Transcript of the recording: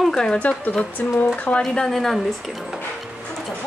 今回はちょっとどっちも変わり種なんですけど。